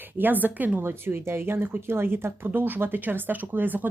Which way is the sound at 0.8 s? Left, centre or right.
Right.